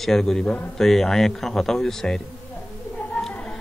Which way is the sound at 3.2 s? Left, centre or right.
Centre.